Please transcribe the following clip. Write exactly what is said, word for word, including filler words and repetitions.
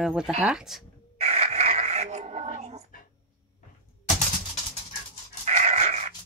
With the hat.